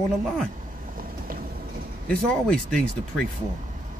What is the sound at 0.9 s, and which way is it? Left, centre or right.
Vehicle, right.